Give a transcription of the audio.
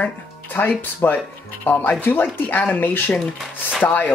Types, but I do like the animation style.